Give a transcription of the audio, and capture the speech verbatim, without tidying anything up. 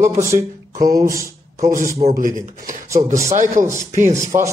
Coagulopathy cause, causes more bleeding. So the cycle spins faster.